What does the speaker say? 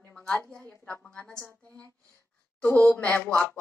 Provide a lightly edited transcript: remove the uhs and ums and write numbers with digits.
मंगा लिया है या फिर आप मंगाना चाहते हैं तो मैं वो आपको।